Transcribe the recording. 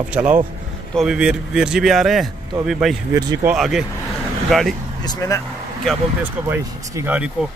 आप चलाओ। तो अभी वीर जी भी आ रहे हैं, तो अभी भाई वीर जी को आगे गाड़ी इसमें ना क्या बोलते हैं इसको भाई, इसकी गाड़ी को।